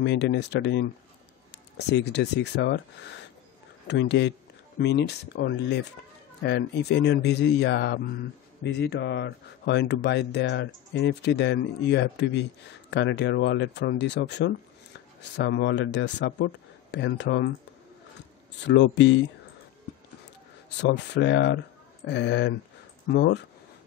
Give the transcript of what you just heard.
Maintain start in 6 days 6 hour 28 minutes on left. And if anyone visit or want to buy their NFT, then you have to be connect your wallet from this option. Some wallet their support: Phantom, Sloppy, Solflare and more.